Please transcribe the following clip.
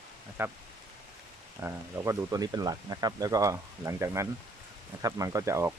นะครับ เราก็ดูตัวนี้เป็นหลักนะครับ แล้วก็หลังจากนั้น นะครับ มันก็จะออก